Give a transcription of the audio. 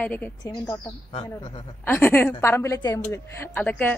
കാര്യമൊക്കെ ചേമ്പിൻ തോട്ടം, അങ്ങനെ പറയും. പറമ്പിലെ ചേമ്പുകൾ, അതൊക്കെ.